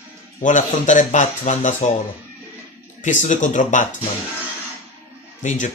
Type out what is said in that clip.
Vuole affrontare Batman da solo. PS2 contro Batman. Vince.